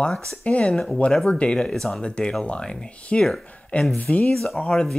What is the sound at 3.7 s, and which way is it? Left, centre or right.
Speech, left.